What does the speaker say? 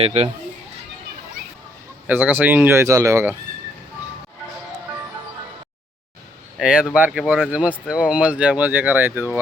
इथं याचा कसा एन्जॉय चालू आहे बघा. यात बारके पोरांचे मस्त आहे बाबा, मजा मजा करायचे बाबा.